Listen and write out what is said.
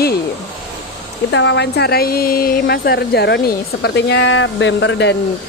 Kita wawancarai Master Jaroni. Sepertinya bumper dan